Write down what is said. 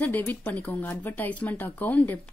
Debit பண்ணிக்கோங்க. Advertisement account.